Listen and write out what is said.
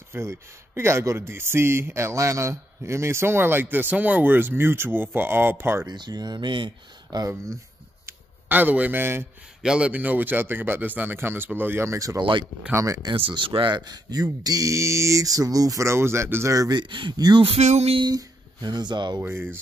Philly. We got to go to DC, Atlanta. You know what I mean? Somewhere like this, somewhere where it's mutual for all parties. You know what I mean? Either way, man, y'all let me know what y'all think about this down in the comments below. Y'all make sure to like, comment, and subscribe. You dig? Salute for those that deserve it. You feel me? And as always,